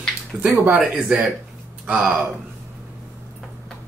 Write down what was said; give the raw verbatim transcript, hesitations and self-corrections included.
The thing about it is that um,